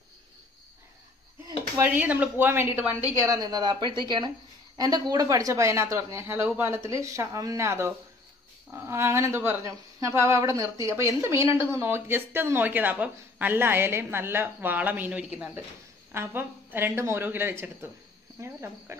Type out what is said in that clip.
വഴിയെ നമ്മൾ പോകാൻ വേണ്ടിയിട്ട് വണ്ടി കയറാൻ നിന്നത്. അപ്പോഴത്തേക്കാണ് എന്റെ കൂടെ പഠിച്ച പയ്യനകത്ത് പറഞ്ഞു, ഹലോ പാലത്തിൽ ഷംനാഥോ അങ്ങനെ എന്തോ പറഞ്ഞു. അപ്പോൾ അവ അവിടെ നിർത്തി. അപ്പോൾ എന്ത് മീനുണ്ടെന്ന് നോക്കി ജസ്റ്റ് ഒന്ന് നോക്കിയതാ. അപ്പം നല്ല അയലയും നല്ല വാള മീനും ഇരിക്കുന്നുണ്ട്. അപ്പം രണ്ടും ഓരോ കിലോ വെച്ചെടുത്തു. നമുക്ക്.